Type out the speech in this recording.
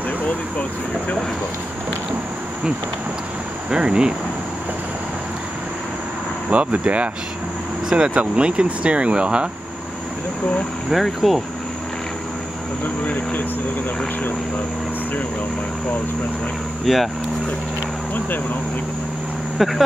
All these boats are utility boats. Very neat. Love the dash. You said that's a Lincoln steering wheel, huh? Isn't that cool? Very cool. I remember being a kid looking at that windshield, the steering wheel of my father's friend's Lincoln. Yeah. Like, one day when I owned Lincoln.